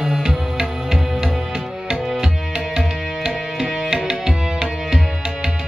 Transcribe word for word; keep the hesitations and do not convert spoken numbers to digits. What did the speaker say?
(no speech)